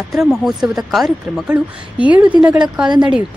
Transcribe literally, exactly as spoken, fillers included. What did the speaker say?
ಜಾತ್ರಾ ಮಹೋತ್ಸವದ ಕಾರ್ಯಕ್ರಮಗಳು ಏಳು ದಿನಗಳ ಕಾಲ ನಡೆಯುತ್ತವೆ.